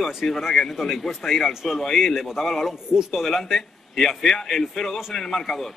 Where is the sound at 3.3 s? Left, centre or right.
Centre.